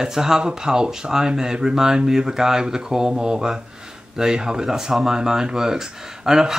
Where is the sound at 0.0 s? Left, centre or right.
Centre.